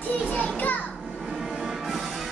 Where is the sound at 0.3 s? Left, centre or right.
Left.